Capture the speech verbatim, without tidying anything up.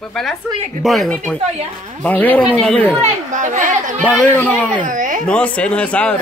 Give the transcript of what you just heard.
Pues para la suya, que usted me Vaya, pues. invitó ya. ¿Va a ver o no va a ver? ¿Va a ver o no va a ver? No sé, no se sabe.